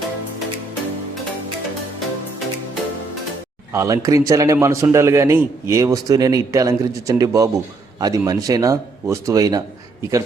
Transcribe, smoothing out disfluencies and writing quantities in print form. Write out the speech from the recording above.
అలంకరించాలనే మనసు ఉండాలి కానీ ఏ వస్తువునైనా ఇట్టే అలంకరించచ్చండి బాబు. అది మనిషైనా వస్తువైనా. ఇక్కడ.